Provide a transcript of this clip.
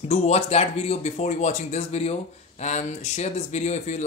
Do watch that video before watching this video and share this video if you